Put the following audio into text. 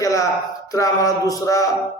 केला तर आम्हाला दुसरा.